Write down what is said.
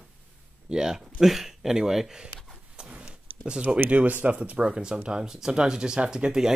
Yeah. Anyway, this is what we do with stuff that's broken sometimes. Sometimes you just have to get the